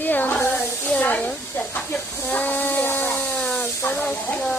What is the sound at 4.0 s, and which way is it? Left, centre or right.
Speech, left.